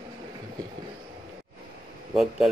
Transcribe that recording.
Huwag.